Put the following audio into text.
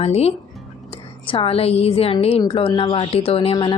చాలా ఈజీ అండి, ఇంట్లో ఉన్న వాటితోనే మనం.